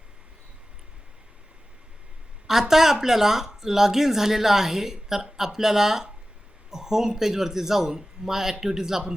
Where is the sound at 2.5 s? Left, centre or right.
Centre.